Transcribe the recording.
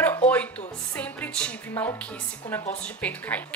Número 8. Sempre tive maluquice com o negócio de peito cair.